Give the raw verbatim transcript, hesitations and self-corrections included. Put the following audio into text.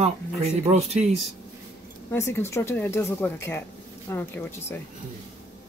Out. Crazy Bros Tees. Nicely constructed, and it does look like a cat. I don't care what you say.